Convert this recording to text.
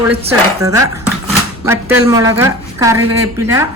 പൊളിച്ചെടുത്തത്, വറ്റൽമുളക്, കറിവേപ്പില.